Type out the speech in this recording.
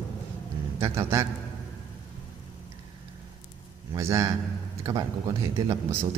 các thao tác. Ngoài ra, các bạn cũng có thể thiết lập một số.